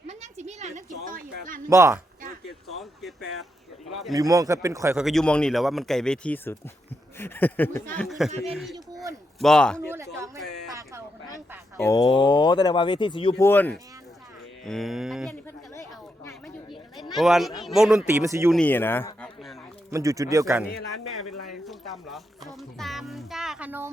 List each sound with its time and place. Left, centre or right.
0.1 s a sound: right
1.7 s speech: centre
2.6 s a sound: centre
3.8 s speech: centre
4.1 s a man's voice: centre
8.5 s a sound: centre
9.4 s a man's voice: centre
9.9 s a sound: centre
11.8 s a man's voice: centre
17.0 s a man's voice: centre
18.5 s a man's voice: centre
19.9 s speech: centre
21.5 s music: centre